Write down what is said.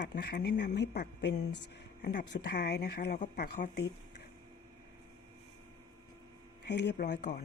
นะคะ แนะนำให้ปักเป็นอันดับสุดท้ายนะคะ เราก็ปักคอติด ให้เรียบร้อยก่อน